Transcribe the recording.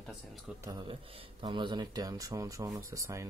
এটা চেঞ্জ করতে হবে। তো আমরা জানি ট্যান সমান সমান হচ্ছে সাইন।